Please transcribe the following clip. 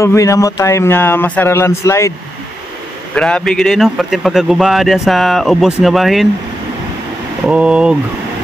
Na mo time nga masara landslide. Grabe gid no, parte pagkaguba diya sa ubos nga bahin. Og.